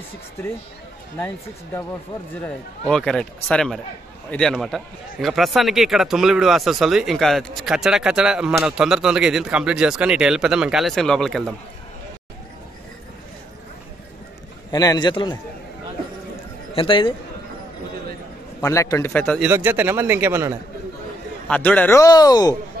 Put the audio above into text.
63964408. Okay right, సరే మరి ఇదే అనమాట. ఇంకా ప్రస్తుతానికి ఇక్కడ తుమ్మిడివీడు వాసస్సులు ఇంకా కచ్చడ కచ్చడ మనం తొందర తొందరగా ఇది కంప్లీట్ చేసుకొని ఇటు వెళ్ళిపోదాం. ఇంకా ఆలస్యం లోపలికి వెళ్దాం. అయినా ఎన్ని జతలు ఉన్నాయి? ఎంత ఇది? 1,25,000. ఇదొక జత మంది ఇంకేమన్నా ఉన్నాయి? అద్దుడరు.